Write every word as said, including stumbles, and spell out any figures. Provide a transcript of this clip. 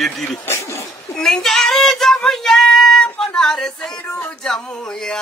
Diri. Nin kɛri jamu ye Konare Seyidu jamu ye.